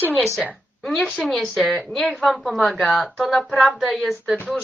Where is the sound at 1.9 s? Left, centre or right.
Centre.